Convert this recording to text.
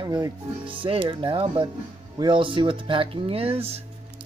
Really say it now, but we all see what the packing is.